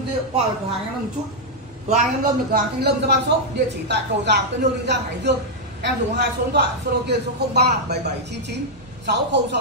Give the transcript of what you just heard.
Qua cửa hàng em Lâm một chút. Cửa hàng em Lâm là cửa hàng Thanh Lâm Japan Shop, địa chỉ tại Cầu Giàng, Tân Lương, Ninh Giang, Hải Dương. Em dùng hai số điện thoại, số đầu tiên số 037799 60.